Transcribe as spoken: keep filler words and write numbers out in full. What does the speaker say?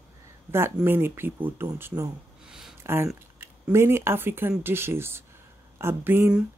that many people don't know. And many African dishes are being